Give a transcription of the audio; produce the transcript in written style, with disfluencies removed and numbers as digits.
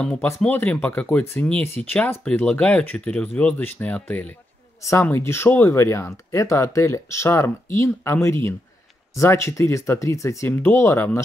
Мы посмотрим, по какой цене сейчас предлагают четырехзвездочные отели. Самый дешевый вариант – это отель Sharm Inn Amerin за $437 на